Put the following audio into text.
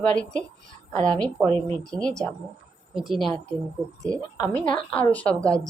বাড়িতে, আর আমি পরে মিটিংয়ে যাব, মিটিংয়ে অ্যাটেন্ড করতে। আমি না, আরও সব গার্জেন।